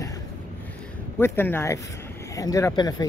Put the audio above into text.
With the knife, ended up in a